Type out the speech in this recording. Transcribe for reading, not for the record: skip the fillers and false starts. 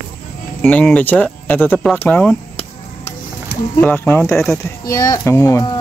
Neng Deca, eta teh pelak naon? Pelak naon teh eta teh? Ya. Namun.